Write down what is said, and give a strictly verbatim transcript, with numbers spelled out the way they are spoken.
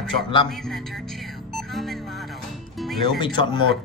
Chọn năm. Nếu mình chọn một.